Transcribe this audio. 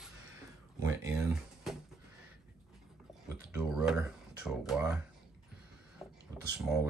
Went in with the dual rudder to a Y with the smaller.